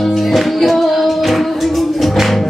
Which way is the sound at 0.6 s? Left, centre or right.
Centre.